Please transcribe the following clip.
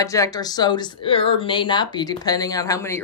Project or so, or may not be, depending on how many